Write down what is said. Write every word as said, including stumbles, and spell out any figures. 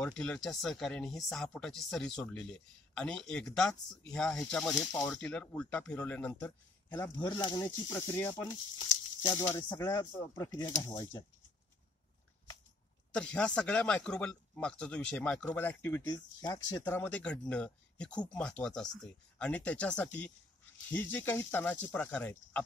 Power टिलरच्या सहकार्याने ही सहा फुटाची सरी सोडलेली आहे आणि एकदाच ह्या ह्याच्यामध्ये पॉवर टिलर उलटा फिरवल्यानंतर ह्याला भर लागण्याची प्रक्रिया पण त्याद्वारे सगळ्या प्रक्रिया घडवायच्या. तर ह्या सगळ्या मायक्रोबल मागचा जो विषय, मायक्रोबल ॲक्टिव्हिटीज ह्या क्षेत्रामध्ये घडणं हे खूप महत्त्वाचं असते आणि त्याच्यासाठी ही जे काही तणाचे प्रकार आहेत.